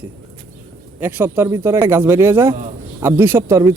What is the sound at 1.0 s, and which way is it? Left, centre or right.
Speech, centre.